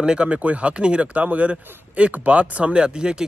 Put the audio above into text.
करने का मैं कोई हक नहीं रखता, मगर एक बात सामने आती है कि।